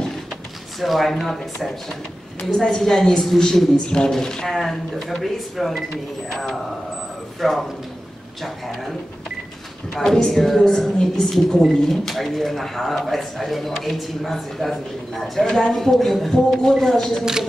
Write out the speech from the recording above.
So I'm not exception. И вы знаете, я не исключение из правил. And Fabrice brought me from Japan Фабрис привез меня из Японии. A year and a half, I don't know, 18 months, it doesn't really matter. Я не помню, полгода, 6 месяцев.